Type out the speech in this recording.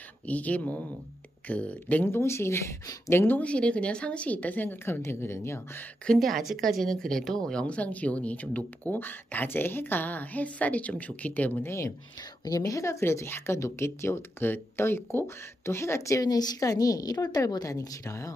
이게 뭐 그 냉동실에 그냥 상시 있다 생각하면 되거든요. 근데 아직까지는 그래도 영상 기온이 좀 높고 낮에 햇살이 좀 좋기 때문에, 왜냐면 해가 그래도 약간 높게 떠 있고 또 해가 찌는 시간이 1월 달보다는 길어요.